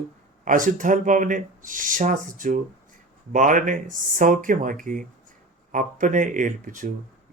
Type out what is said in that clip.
അശുദ്ധാത്മാവിനെ ശാസിച്ചു, ബാലനെ സൗഖ്യമാക്കി അപ്പനെ ഏൽപ്പിച്ചു.